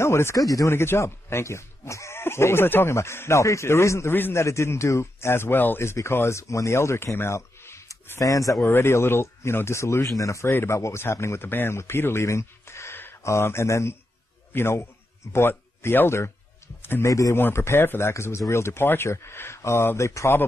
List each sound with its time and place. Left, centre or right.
0.0 s speech: left
0.4 s speech: left
0.7 s speech: left
4.1 s speech: left
4.4 s speech: left
5.8 s speech: left
8.2 s speech: left
8.6 s speech: left
10.5 s a man's voice: left
17.0 s speech: left
17.4 s speech: left